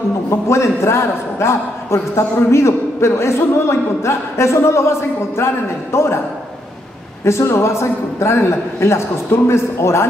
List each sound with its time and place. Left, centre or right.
0.3 s a man's voice: left
7.2 s a man's voice: left